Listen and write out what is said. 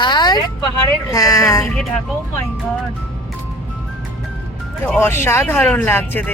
পাহাড়ের হ্যাঁ। মেঘে ঢাকা, ও মাই গড, অসাধারণ লাগছে।